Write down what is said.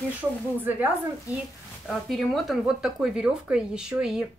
Мешок был завязан и перемотан вот такой веревкой еще и.